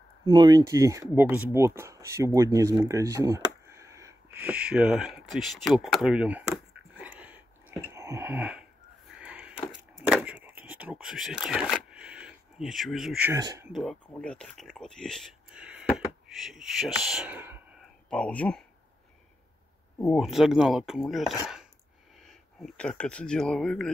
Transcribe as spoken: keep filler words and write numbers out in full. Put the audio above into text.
Новенький боксбот сегодня из магазина. Сейчас тестилку проведем. Ага. Ну, что тут инструкции всякие. Нечего изучать. Два аккумулятора только вот есть. Сейчас паузу. Вот, загнал аккумулятор. Вот так это дело выглядит.